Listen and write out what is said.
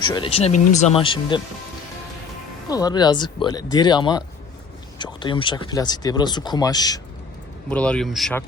Şöyle içine bindiğim zaman şimdi buralar birazcık böyle deri ama çok da yumuşak plastik değil. Burası kumaş. Buralar yumuşak.